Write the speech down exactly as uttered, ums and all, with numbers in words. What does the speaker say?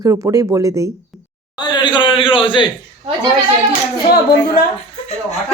উপরেই বলে দেই। রেডি করো, রেডি করো, হয়েছে। বন্ধুরা।